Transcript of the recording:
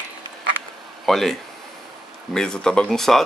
Olha aí, a mesa tá bagunçada.